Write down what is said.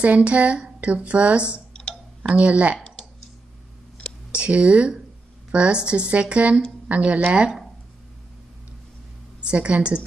Center to first on your left. 2, first to second on your left, second to